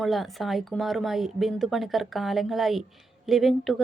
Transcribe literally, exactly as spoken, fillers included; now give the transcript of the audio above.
സായ്കുമാറുമായി ബിന്ദു പണിക്കർ കാലങ്ങളായി ലിവിങ്.